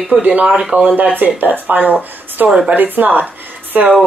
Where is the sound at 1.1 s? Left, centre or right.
Right.